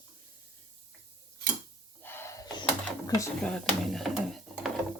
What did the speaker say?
Kaşık yardımıyla, evet.